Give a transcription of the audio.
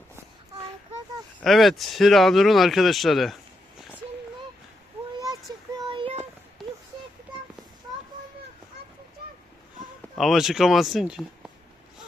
Arkadaşlar. Evet, Hiranur'un arkadaşları. Şimdi buraya çıkıyorum. Yüksekten babamı atacağım. Ama çıkamazsın ki.